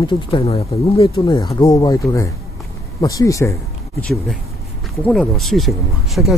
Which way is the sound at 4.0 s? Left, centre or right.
Centre.